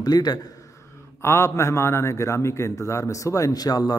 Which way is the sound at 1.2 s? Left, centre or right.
Left.